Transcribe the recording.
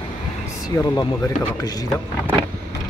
السيارة اللهم بارك باقي جديدة.